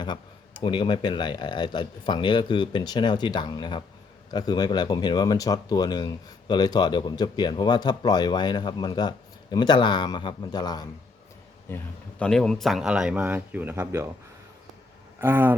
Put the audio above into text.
นะครับพวกนี้ก็ไม่เป็นไรไอ้ฝั่งนี้ก็คือเป็น channel ที่ดังนะครับ ก็คือไม่เป็นไรผมเห็นว่ามันช็อตตัวหนึ่งก็เลยถอดเดี๋ยวผมจะเปลี่ยนเพราะว่าถ้าปล่อยไว้นะครับ มันก็เดี๋ยวมันจะลามอะครับ มันจะลาม เนี่ยครับตอนนี้ผมสั่งอะไรมาอยู่นะครับ เดี๋ยว